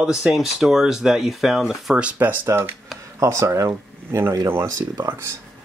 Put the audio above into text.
All the same stores that you found the first best of. Oh, sorry, you know you don't want to see the box.